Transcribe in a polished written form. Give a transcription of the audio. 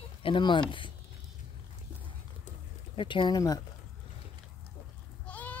In a month. They're tearing them up.